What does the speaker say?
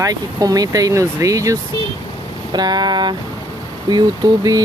Like, comenta aí nos vídeos pra o YouTube.